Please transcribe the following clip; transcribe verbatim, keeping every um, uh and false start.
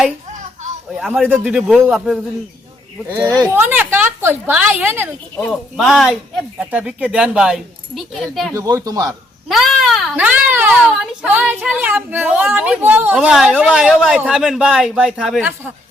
ওই আমার এদের দুটো বউ, আপনি যদি বুঝছেন। কোনে কাক কই ভাই হেনে রইছে। ও ভাই, একটা ভিক্ষে দেন ভাই। বিকে দেন। দুটো বই তোমার। না না, আমি শালি, ও শালি, ও আমি বউ। ও ভাই, ও ভাই, ও ভাই, থামেন ভাই, ভাই থামেন। আচ্ছা।